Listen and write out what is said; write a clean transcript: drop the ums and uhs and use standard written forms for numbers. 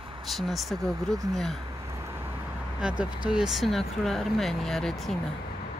13 grudnia adoptuje syna króla Armenii, Aretina.